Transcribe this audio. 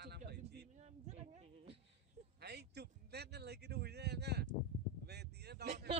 Chụp kiểu gì gì em giết anh ấy. Hãy chụp nét lấy cái đùi cho em nhá. Về tí nữa đo xem.